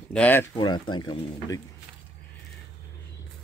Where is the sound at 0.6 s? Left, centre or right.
Centre.